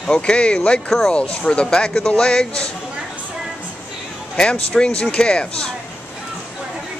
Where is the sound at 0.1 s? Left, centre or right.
Left.